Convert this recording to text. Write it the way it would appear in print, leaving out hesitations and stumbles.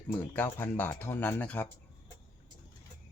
79,000 บาทเท่านั้นนะครับ